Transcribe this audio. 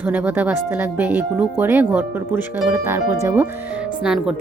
ধনেপাতা বাছতে লাগবে, এগুলো করে ঘর টর পরিষ্কার করে তারপর যাব স্নান করতে।